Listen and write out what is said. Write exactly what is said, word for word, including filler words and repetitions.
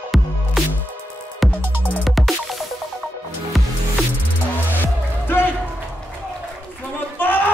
Selamat malam.